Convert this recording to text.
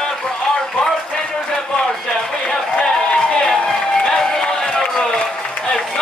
For our bartenders at Bar Chef, we have Stanley, Jim, Manuel, and Arun. And